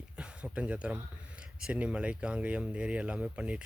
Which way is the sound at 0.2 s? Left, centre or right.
Centre.